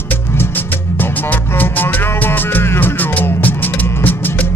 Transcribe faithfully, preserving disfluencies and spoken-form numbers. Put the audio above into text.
La flaca María Varilla y hombre.